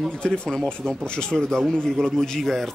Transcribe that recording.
Il telefono è mosso da un processore da 1,2 GHz.